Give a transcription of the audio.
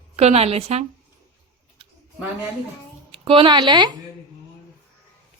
कोण आलं सांग? मामी आली का? कोण आलंय?